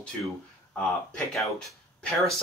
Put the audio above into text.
To pick out parasites.